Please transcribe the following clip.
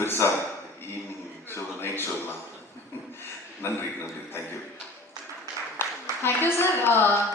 பெருசாக evening show, night ஷோலாம். நன்றி, நன்றி, thank you. Thank you sir.